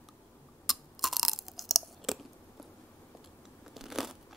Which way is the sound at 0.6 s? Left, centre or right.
Centre.